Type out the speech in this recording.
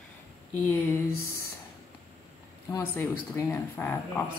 is, I want to say it was $3.95 also.